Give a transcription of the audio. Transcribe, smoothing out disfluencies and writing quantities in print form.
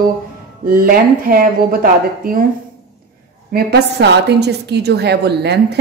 Length है वो बता देती हूँ, मेरे पास 7 इंच इसकी जो है वो लेंथ।